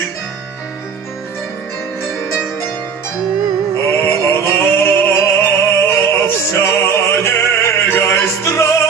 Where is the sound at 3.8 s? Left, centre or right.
Left.